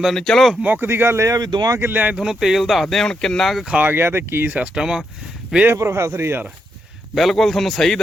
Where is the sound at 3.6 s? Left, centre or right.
Centre.